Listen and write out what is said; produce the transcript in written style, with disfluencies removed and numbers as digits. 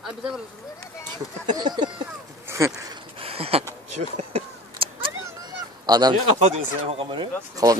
Abi bize var o zaman. Adam Niye kapatıyorsun sen kamerayı? Kapat.